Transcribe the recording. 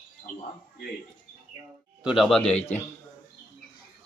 Tu dah ba dia iti.